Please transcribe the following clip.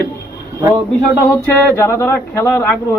তো বিষয়টা হচ্ছে যারা যারা খেলার আগ্রহ।